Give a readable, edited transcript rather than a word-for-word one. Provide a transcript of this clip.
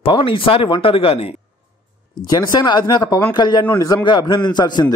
పవన్ ఈసారి ఒంటరిగానే. జనసేన అధినేత పవన్ కళ్యాణ్ను నిజంగా అభినందించాల్సిందే.